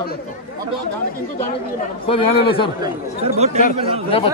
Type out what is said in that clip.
अब ध्यान इनको जाने दीजिए मैडम। सर यहाँ ले लो सर। सर बहुत।